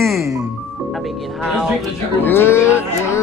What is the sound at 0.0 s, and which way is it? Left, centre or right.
Music, centre.